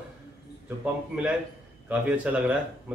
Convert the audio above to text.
जो पंप मिला है काफ़ी अच्छा लग रहा है।